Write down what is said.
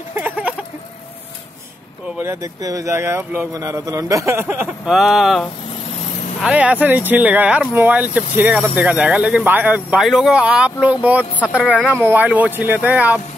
वो बढ़िया देखते हुए जाएगा, ब्लॉग बना रहा था लौंडा। हाँ अरे ऐसे नहीं छीन लेगा यार मोबाइल, जब छीनेगा तब देखा जाएगा। लेकिन भाई लोगों आप लोग बहुत सतर्क रहना, मोबाइल वो छीन लेते हैं। आप।